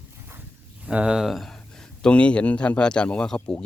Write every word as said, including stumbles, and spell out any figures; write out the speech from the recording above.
เอ่อ ตรงนี้เห็นท่านพระอาจารย์บอกว่าเขาปลูก